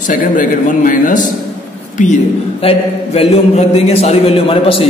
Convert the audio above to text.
Second bracket 1 minus PA, right. Value हम रख देंगे, सारी वैल्यू हमारे पास।